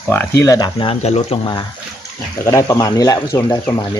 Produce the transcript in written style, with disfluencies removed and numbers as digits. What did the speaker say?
กว่าที่ระดับน้ำจะลดลงมา แต่ก็ได้ประมาณนี้แหละผู้ชมได้ประมาณนี้